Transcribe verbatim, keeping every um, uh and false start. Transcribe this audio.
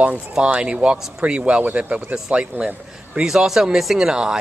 Fine. He walks pretty well with it, but with a slight limp. But he's also missing an eye.